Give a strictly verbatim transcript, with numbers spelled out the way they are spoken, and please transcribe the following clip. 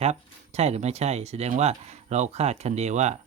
ครับ ใช่หรือไม่ใช่ แสดงว่าเราคาดคะเนว่า